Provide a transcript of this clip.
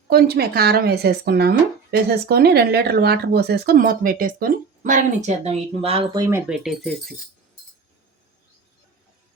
కొంచెమే కారం వేసేసుకున్నాము. వేసేసుకొని 2 లీటర్లు వాటర్ పోసేసుకొని మూత పెట్టేసుకొని మరగనిచ్చేద్దాం. వీటిని బాగా పొయ్యి మీద పెట్టేసేసి.